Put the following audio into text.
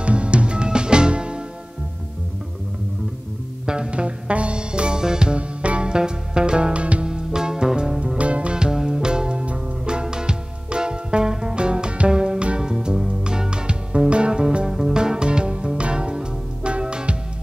(no speech)